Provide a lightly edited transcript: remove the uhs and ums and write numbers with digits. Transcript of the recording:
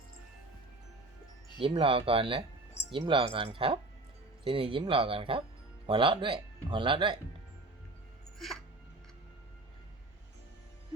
ยิ้มรอก่อนแล้วยิ้มรอก่อนครับ ทีนี้ยิ้มรอก่อนครับ หัวเราะด้วย หัวเราะด้วย